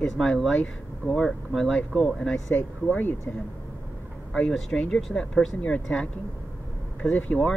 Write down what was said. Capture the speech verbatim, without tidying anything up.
Is my life work, my life goal. And I say, who are you to him? Are you a stranger to that person you're attacking? Because if you are,